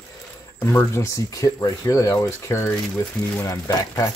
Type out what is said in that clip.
Emergency kit right here that I always carry with me when I'm backpacking.